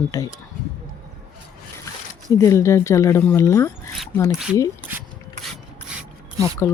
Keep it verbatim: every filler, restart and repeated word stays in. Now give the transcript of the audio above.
ఉంటాయి. ఇది ఇలా చల్లడం వల్ల మనకి మొక్కలు.